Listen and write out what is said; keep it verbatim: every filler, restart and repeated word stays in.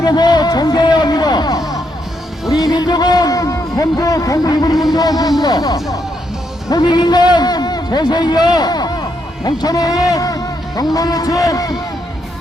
그래서 정개해야 합니다. 우리 민족은 현재 동부 이불 민족입니다. 홍익인간 재세이어 경찰에 의해 경로예친.